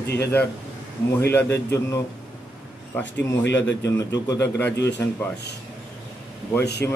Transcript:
25,000 মহিলাদের জন্য, কাজটি মহিলাদের জন্য, যোগ্যতা গ্রাজুয়েশন পাস, বয়সসীমা।